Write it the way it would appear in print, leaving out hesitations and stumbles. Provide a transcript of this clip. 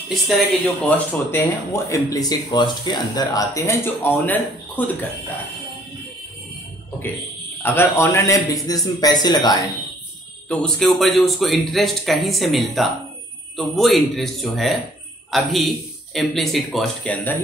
इस तरह के जो कॉस्ट होते हैं वो इम्प्लिसिट कॉस्ट के अंदर आते हैं जो ऑनर खुद करता है। ओके, अगर ऑनर ने बिजनेस में पैसे लगाए तो उसके ऊपर जो उसको इंटरेस्ट कहीं से मिलता तो वो इंटरेस्ट जो है अभी इम्प्लिसिट कॉस्ट के अंदर।